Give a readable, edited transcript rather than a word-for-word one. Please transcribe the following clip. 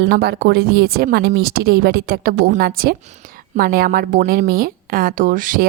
বার করে দিয়েছে। মানে মিষ্টির এই বাড়িতে একটা বোন আছে, মানে আমার বোনের মেয়ে, তো সে।